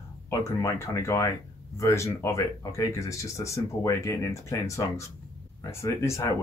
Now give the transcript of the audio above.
open mic kind of guy version of it, okay? Because it's just a simple way of getting into playing songs. Right, so this is how it